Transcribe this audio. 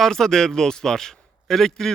Arsa değerli dostlar. Elektriği.